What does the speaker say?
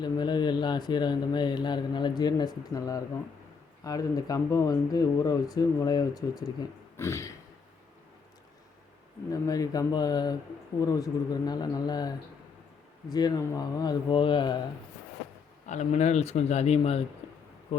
மிளகு எல்லாம் சீரகம் இந்த மாதிரி எல்லாம் இருக்கிறனால ஜீரண சக்தி நல்லாயிருக்கும். அடுத்து இந்த கம்பம் வந்து ஊற வச்சு முளைய வச்சு வச்சுருக்கேன். இந்த மாதிரி கம்பம் ஊற வச்சு கொடுக்குறதுனால நல்லா ஜீரணமாகும். அது போக அதில் மினரல்ஸ் கொஞ்சம் அதிகமாக இருக்குது.